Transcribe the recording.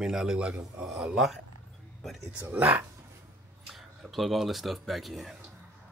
May not look like a lot, but it's a lot. I plug all this stuff back in.